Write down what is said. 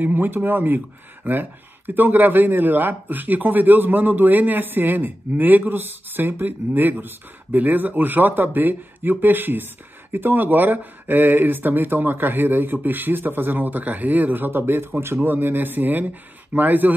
E muito meu amigo, né? Então gravei nele lá e convidei os manos do NSN, Negros Sempre Negros, beleza? O JB e o PX. Então agora eles também estão na carreira aí, que o PX está fazendo outra carreira, o JB continua no NSN, mas eu